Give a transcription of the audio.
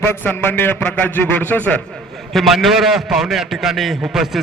सन्माननीय प्रकाशजी गोडसे सर हे मान्यवर पाहुणे या ठिकाणी उपस्थित.